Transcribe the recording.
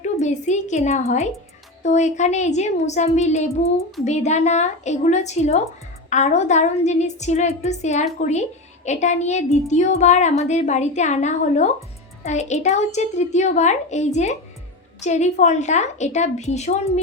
একটু বেশিই কেনা হয়। তো এখানে এই যে মুসাম্বি লেবু, বেদানা এগুলো ছিল। আরও দারুণ জিনিস ছিল, একটু শেয়ার করি। এটা নিয়ে দ্বিতীয়বার আমাদের বাড়িতে আনা হলো, এটা হচ্ছে তৃতীয়বার। এই যে চেরি ফলটা, এটা ভীষণ।